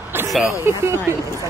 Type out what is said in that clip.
So. Really, have fun. It's